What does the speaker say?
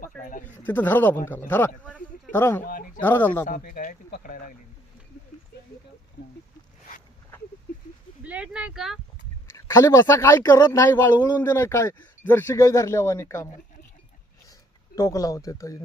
तिथं धरा आपण त्याला, धरा धरा धरा त्याला आपण. पकडायला लागली. ब्लेड नाही का? खाली बसा, काय करत नाही, वाळवळून दे नाही काय जरशी गाई धरल्यावानी काम टोक लावते तर.